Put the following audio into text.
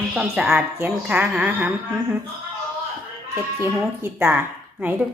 ความสะอาดแขนขาหาหำเช็ดขี้หูขี้ตา ไหนลูก